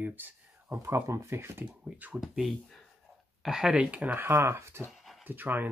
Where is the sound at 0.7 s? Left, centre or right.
Right.